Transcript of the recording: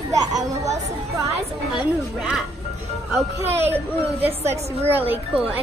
The LOL Surprise Unwrap. Okay, ooh, this looks really cool.